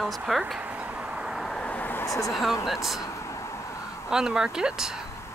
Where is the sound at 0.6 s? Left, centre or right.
Right.